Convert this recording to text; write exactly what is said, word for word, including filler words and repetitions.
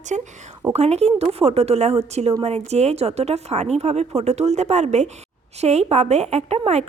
ওখানে কিন্তু ফটো তোলা হচ্ছিল, মানে যে যতটা ফানিভাবে ফটো তুলতে পারবে সেই পাবে একটা মাইক্রো।